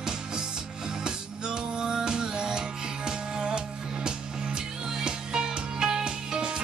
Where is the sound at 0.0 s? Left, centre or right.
Centre.